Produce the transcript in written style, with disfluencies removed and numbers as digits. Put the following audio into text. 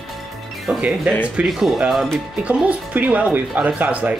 Okay, that's pretty cool. It combos pretty well with other cards like